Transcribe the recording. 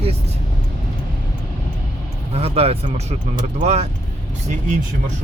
Нагадаю, це маршрут номер 2. Всі інші маршрути.